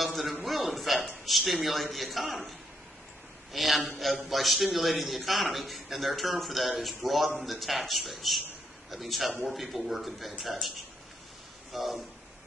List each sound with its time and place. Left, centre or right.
0.0 s a sound: centre
1.2 s a man's voice: centre
3.5 s a man's voice: centre
11.7 s a man's voice: centre